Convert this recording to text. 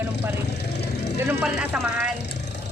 Ganun pa rin. Ganun pa rin ang samahan.